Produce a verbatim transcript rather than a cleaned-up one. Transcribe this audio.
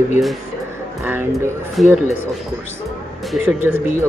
And fearless, of course. You should just be a